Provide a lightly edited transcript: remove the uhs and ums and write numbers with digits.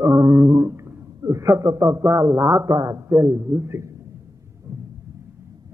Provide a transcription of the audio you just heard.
ས་ཙ་བཏགས་སྩ་ལ་ད་སྩལ་ཟེར།